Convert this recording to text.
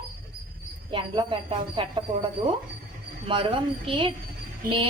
ఎండలో పెట్టకూడదు. మరువంకి.